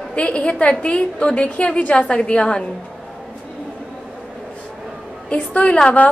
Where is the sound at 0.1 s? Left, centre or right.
Left.